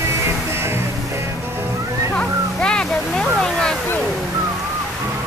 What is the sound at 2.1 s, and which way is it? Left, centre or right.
Music, centre.